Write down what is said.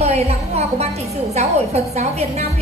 Mời lẵng hoa của Ban trị sự Giáo hội Phật giáo Việt Nam.